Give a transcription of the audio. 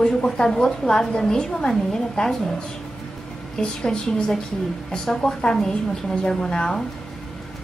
Hoje vou cortar do outro lado da mesma maneira, tá, gente? Esses cantinhos aqui é só cortar mesmo aqui na diagonal.